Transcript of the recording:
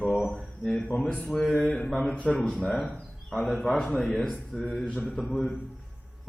Bo pomysły mamy przeróżne, ale ważne jest, żeby to były